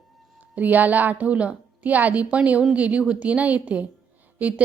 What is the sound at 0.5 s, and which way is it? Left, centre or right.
A woman's voice, right.